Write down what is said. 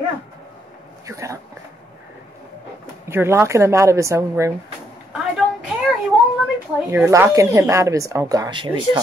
Yeah. You're locking him out of his own room. I don't care. He won't let me play. You're locking him out of his... Oh, gosh. Here he comes.